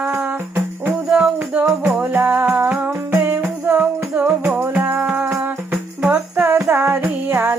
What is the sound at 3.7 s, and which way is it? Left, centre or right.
Music, right.